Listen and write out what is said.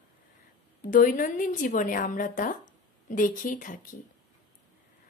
দৈনন্দিন জীবনে আমরা তা দেখেই থাকি।